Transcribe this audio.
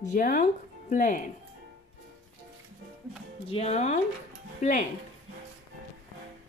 Junk plane. Junk plane.